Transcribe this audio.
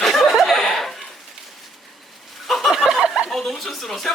어, 너무 촌스러워. 세.